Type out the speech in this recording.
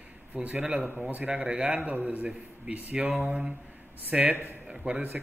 Funciones las podemos ir agregando desde visión, set. Acuérdense.